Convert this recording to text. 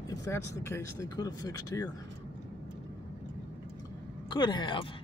If that's the case, they could have fixed here. Could have.